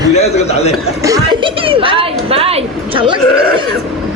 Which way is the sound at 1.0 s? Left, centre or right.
Centre.